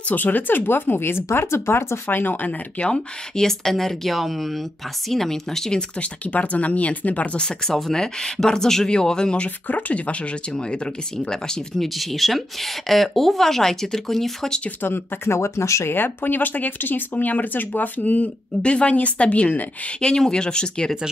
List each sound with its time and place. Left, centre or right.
0.1 s speech: left
2.0 s speech: left
2.8 s speech: left
3.4 s speech: centre
5.9 s speech: left
7.3 s speech: centre
9.7 s speech: left
10.5 s speech: left
11.8 s speech: centre
14.8 s speech: left
15.8 s speech: left
18.6 s speech: left